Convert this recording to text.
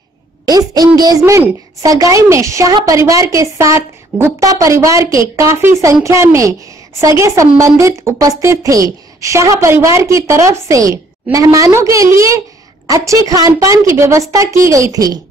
इस एंगेजमेंट सगाई में शाह परिवार के साथ गुप्ता परिवार के काफी संख्या में सगे संबंधित उपस्थित थे। शाह परिवार की तरफ से मेहमानों के लिए अच्छी खान पान की व्यवस्था की गई थी।